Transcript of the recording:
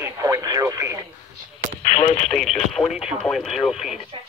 8.0 feet. Flood stage is 42.0 feet.